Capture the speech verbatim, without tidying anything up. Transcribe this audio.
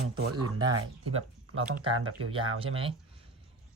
ตัวอื่นได้ที่แบบเราต้องการแบบยาวๆใช่ไหม